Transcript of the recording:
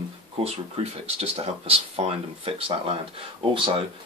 Course of Kruphix, just to help us find and fix that land. Also,